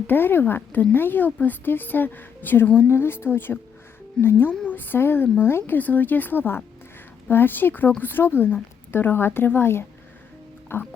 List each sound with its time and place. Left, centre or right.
0.1 s a woman's voice: left